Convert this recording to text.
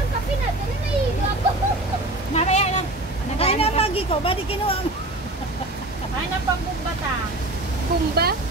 Kape natin, nahihilo ako. Mamaya na. Ay na, Maggi ko. Ba di kinuha mo? Ay, na pang bumbata. Bumba?